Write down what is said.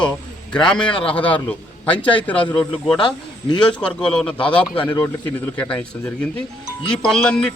గ్రామీణ రహదారులు, పంచాయతీరాజ్ రోడ్లకు కూడా నియోజకవర్గంలో ఉన్న దాదాపుగా అన్ని రోడ్లకి నిధులు కేటాయించడం జరిగింది. ఈ పనులన్నీ.